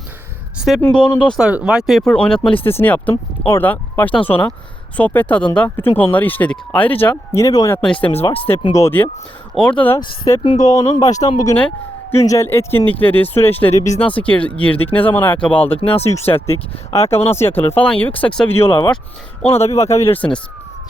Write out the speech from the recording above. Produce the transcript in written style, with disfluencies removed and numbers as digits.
StepnGo'nun dostlar, white paper oynatma listesini yaptım. Orada baştan sona sohbet tadında bütün konuları işledik. Ayrıca yine bir oynatma listemiz var, StepnGo diye. Orada da StepnGo'nun baştan bugüne güncel etkinlikleri, süreçleri, biz nasıl girdik, ne zaman ayakkabı aldık, nasıl yükselttik, ayakkabı nasıl yakılır falan gibi kısa kısa videolar var. Ona da bir bakabilirsiniz.